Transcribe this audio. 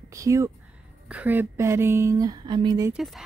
Cute crib bedding. I mean, they just